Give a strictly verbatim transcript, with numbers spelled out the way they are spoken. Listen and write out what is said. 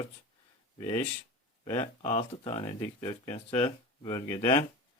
beş ve altı tane dikdörtgensel bölgeden.